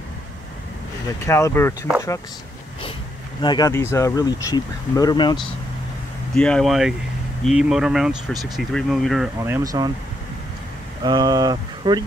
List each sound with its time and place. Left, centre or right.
1.2 s speech: centre
3.3 s speech: centre
6.3 s speech: centre
9.4 s speech: centre
11.1 s speech: centre